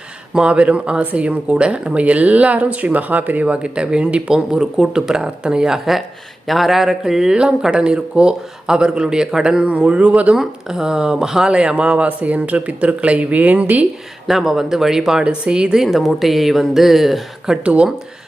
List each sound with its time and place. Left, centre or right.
0.3 s speech: centre
10.3 s speech: centre; by 13.8 s right
14.3 s a woman's voice: centre
17.6 s speech: right